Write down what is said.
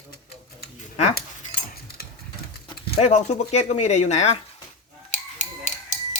ฮะ เฮ้ยของซูเปอร์เกตก็มีเดี๋ยวอยู่ไหนอะ